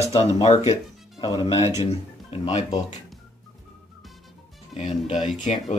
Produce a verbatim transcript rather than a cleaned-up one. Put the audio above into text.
On the market, I would imagine, in my book. And uh, you can't really